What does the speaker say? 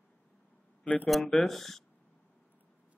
Click on this.